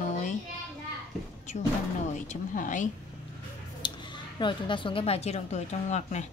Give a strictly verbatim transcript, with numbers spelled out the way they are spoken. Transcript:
Nội, to Hà Nội chấm hỏi. Rồi chúng ta xuống cái bài chia động từ trong ngoặc này.